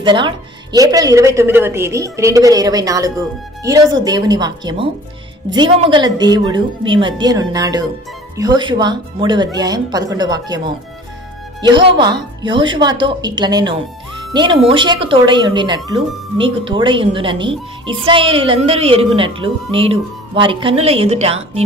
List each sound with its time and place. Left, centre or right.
0.0 s a woman's voice: centre
11.6 s a woman's voice: centre